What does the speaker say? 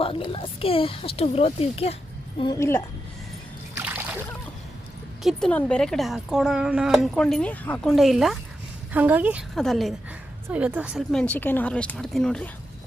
ಆಗಿಲ್ಲ ಅದಕ್ಕೆ ಅಷ್ಟು ಗ್ರೋತ್ ಇವಕ್ಕೆ ಇಲ್ಲ. ಕಿತ್ತು ನಾನು ಬೇರೆ ಕಡೆ ಹಾಕೋಣ ಅಂದ್ಕೊಂಡಿನಿ, ಹಾಕ್ಕೊಂಡೇ ಇಲ್ಲ. ಹಾಗಾಗಿ ಅದಲ್ಲೇ ಇದೆ. ಸೊ ಇವತ್ತು ಸ್ವಲ್ಪ ಮೆಣ್ಸಿನ್ಕಾಯಿನೂ ಹಾರ್ವೆಸ್ಟ್ ಮಾಡ್ತೀನಿ ನೋಡಿರಿ.